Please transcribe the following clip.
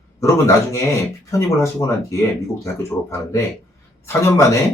여러분 나중에 편입을 하시고 난 뒤에 미국 대학교 졸업하는데 4년 만에